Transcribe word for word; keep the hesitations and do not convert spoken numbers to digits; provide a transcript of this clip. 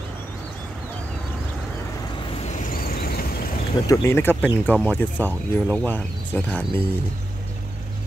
จุดนี้นะครับเป็นกมเจ็ดสองอยู่ระหว่างสถานี